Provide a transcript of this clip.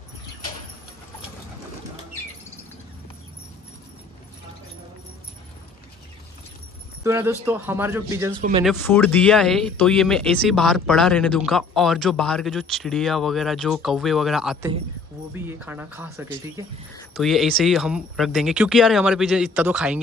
तो ना दोस्तों हमारे जो पिजन्स को मैंने फूड दिया है तो ये मैं ऐसे ही बाहर पड़ा रहने दूंगा, और जो बाहर के जो चिड़िया वगैरह जो कौवे वगैरह आते हैं वो भी ये खाना खा सके, ठीक है। तो ये ऐसे ही हम रख देंगे, क्योंकि यार हमारे पिजन इतना तो खाएंगे।